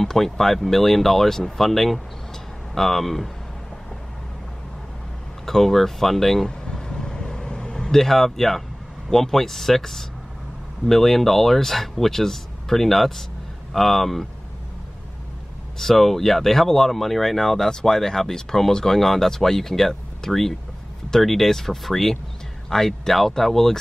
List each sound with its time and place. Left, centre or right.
0.0 s speech: centre
5.4 s speech: centre
6.6 s vehicle: centre
9.1 s speech: centre
15.8 s speech: centre